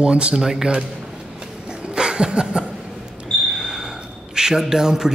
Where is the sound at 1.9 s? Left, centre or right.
Centre.